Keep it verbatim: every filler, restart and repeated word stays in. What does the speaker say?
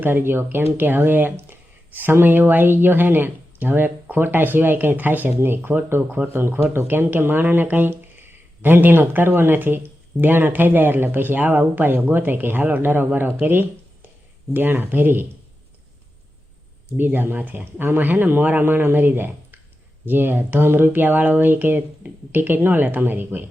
કરજો, કેમ કે હવે સમય એવો આવી ગયો છે ને, હવે ખોટા સિવાય કંઈ થશે જ નહીં. ખોટું ખોટું ને ખોટું. કેમ કે માણસને કંઈ ધંધીનો જ કરવો નથી. દેણા થઈ જાય એટલે પછી આવા ઉપાયો ગોતે કે હાલો ડરો બરો કરી દેણા ભરી બીજા માથે. આમાં હે ને મોરા માણા મરી જાય. જે ધોમ રૂપિયાવાળો હોય કે ટિકિટ ન લે તમારી કોઈ.